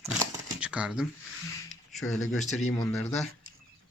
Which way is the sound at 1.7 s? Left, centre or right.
Centre.